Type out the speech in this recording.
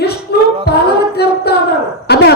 ವಿಷ್ಣು ಪಾಲನಕರ್ತ ಅದಾನ. ಅದ.